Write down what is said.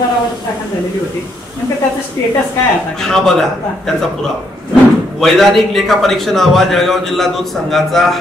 दाखल झालेली होती, नेमकं त्याचं स्टेटस काय आता? हा बघा त्याचा पुरावा. वैधानिक लेखा परीक्षण अहवाल जळगाव जिल्हा दूध संघाचा.